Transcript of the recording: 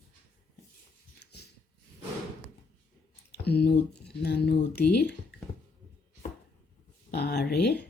নদীর পাড়ে।